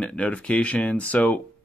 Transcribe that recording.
Notifications. So